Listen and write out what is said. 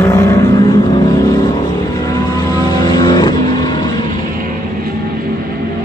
(no speech)